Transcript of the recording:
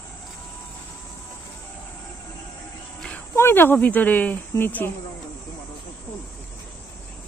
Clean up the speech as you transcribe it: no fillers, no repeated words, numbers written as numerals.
ওই দেখো ভিতরে নিচে।